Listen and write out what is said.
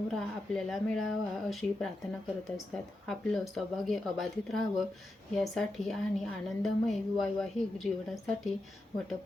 आपल्याला मिळावा अशी प्रार्थना करत असतात. आपलं सौभाग्य अबाधित राहावं यासाठी आणि आनंदमय वैवाहिक जीवनासाठी.